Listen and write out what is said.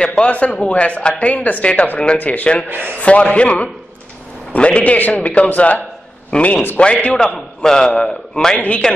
A person who has attained the state of renunciation, for him, meditation becomes a means. Quietude of mind, he can